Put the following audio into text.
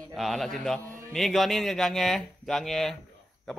Anok Cino. Ni go ni gange, gange.